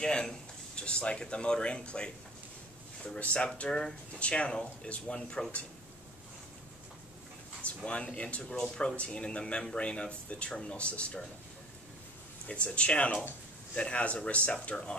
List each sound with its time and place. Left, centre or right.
0.0 s speech: centre
3.2 s speech: left
7.6 s speech: left
12.4 s speech: left